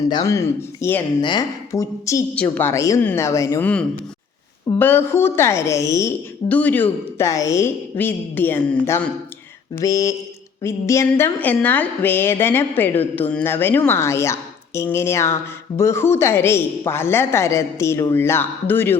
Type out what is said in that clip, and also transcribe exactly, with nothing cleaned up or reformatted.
എന്ന് പുച്ഛിച്ചു പറയുന്നവനും. ബഹുതരൈ ദുരുക്തൈ വിദ്യന്തം. വേ വിദ്യന്തം എന്നാൽ വേദനപ്പെടുത്തുന്നവനുമായ. എങ്ങനെയാ? ബഹുതരൈ പലതരത്തിലുള്ള, ദുരു.